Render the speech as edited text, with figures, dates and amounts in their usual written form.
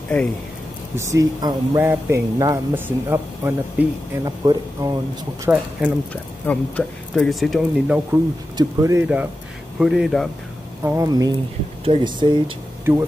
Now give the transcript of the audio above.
Hey, you see, I'm rapping, not messing up on the beat, and I put it on this track, and I'm track. Dragon Sage don't need no crew to put it up on me. Dragon Sage, do it.